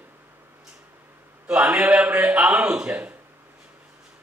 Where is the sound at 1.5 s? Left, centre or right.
Centre.